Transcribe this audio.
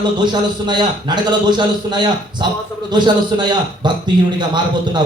దోషాలు వస్తున్నాయా? నడకలో దోషాలు వస్తున్నాయా? సహవాసంలో దోషాలు వస్తున్నాయా? భక్తిహీనుడిగా మారబోతున్నావు.